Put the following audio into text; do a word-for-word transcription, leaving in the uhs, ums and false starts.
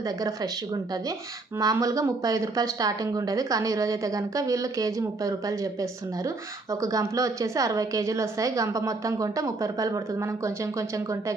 దగ్గర ఫ్రెష్గా ఉంటుంది. మామూలుగా ముప్పై ఐదు రూపాయలు స్టార్టింగ్ ఉండేది, కానీ ఈరోజు అయితే కనుక వీళ్ళు కేజీ ముప్పై రూపాయలు చెప్పేస్తున్నారు. ఒక గంపలో వచ్చేసి అరవై కేజీలు వస్తాయి. గంప మొత్తం కొంటే ముప్పై రూపాయలు పడుతుంది. మనం కొంచెం కొంచెం కొంటే.